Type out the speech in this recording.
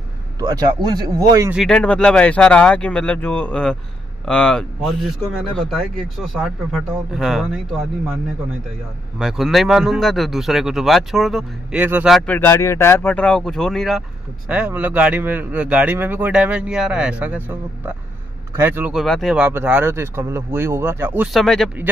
तो अच्छा, उन वो इंसिडेंट मतलब ऐसा रहा कि मतलब जो और जिसको मैंने बताया कि 160 पे फटा और कुछ हुआ नहीं, तो आदमी मानने को नहीं तैयार। मैं खुद नहीं मानूंगा तो दूसरे को तो बात छोड़ दो। 160 पे गाड़ी का टायर फट रहा हो, कुछ हो नहीं रहा है, मतलब गाड़ी में भी कोई डैमेज नहीं आ रहा है, ऐसा कैसे हो सकता? खैर चलो कोई बात नहीं, अब आप बता रहे हो तो इसका मतलब हुआ ही होगा। अच्छा, उस समय जब।